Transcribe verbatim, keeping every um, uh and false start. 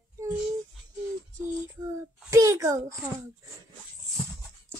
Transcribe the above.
He gave her a big old hug.